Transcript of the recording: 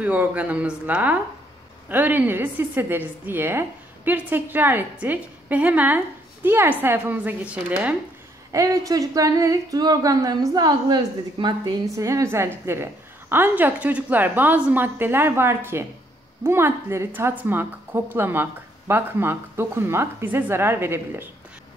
Duyu organımızla öğreniriz, hissederiz diye bir tekrar ettik ve hemen diğer sayfamıza geçelim. Evet çocuklar, ne dedik? Duyu organlarımızla algılarız dedik maddeyi niteleyen özellikleri. Ancak çocuklar, bazı maddeler var ki bu maddeleri tatmak, koklamak, bakmak, dokunmak bize zarar verebilir.